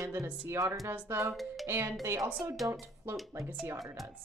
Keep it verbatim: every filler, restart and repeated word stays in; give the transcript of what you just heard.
Than a sea otter does though, and they also don't float like a sea otter does.